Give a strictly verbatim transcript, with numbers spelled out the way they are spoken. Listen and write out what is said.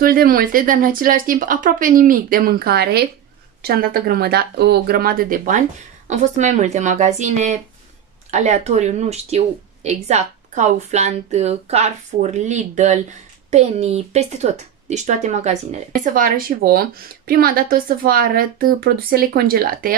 Destul de multe, dar în același timp aproape nimic de mâncare. Ce-am dat o grămadă, o grămadă de bani. Am fost în mai multe magazine, aleatoriu, nu știu exact, Kaufland, Carrefour, Lidl, Penny, peste tot. Deci toate magazinele. Hai să vă arăt și vouă. Prima dată o să vă arăt produsele congelate.